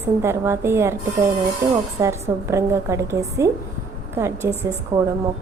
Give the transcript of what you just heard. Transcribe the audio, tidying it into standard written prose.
తర్వాత ఈ అరటికాయనైతే ఒకసారి శుభ్రంగా కడిగేసి కట్ చేసేసుకోవడం.